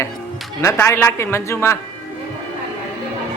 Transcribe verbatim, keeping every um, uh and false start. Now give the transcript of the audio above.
ન તારી લાગતી મંજુમાં.